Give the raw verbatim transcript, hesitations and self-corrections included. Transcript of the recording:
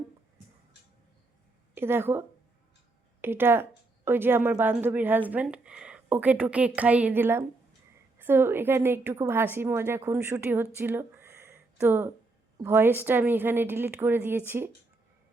এ দেখো, এটা ওই যে আমার বান্ধবীর হাজব্যান্ড, ওকে একটু কেক খাইয়ে দিলাম। তো এখানে একটু খুব হাসি মজা খুনসুটি হচ্ছিলো, তো ভয়েসটা আমি এখানে ডিলিট করে দিয়েছি।